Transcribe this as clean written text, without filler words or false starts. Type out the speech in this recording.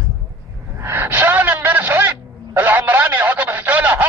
سالم بن سعيد العمراني عقب الجولة.